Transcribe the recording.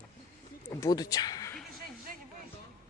Будуть.